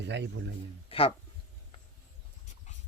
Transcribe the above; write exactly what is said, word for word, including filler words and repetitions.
ใส่พุ่นเลย ครับ